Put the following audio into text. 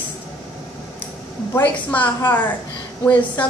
Breaks my heart when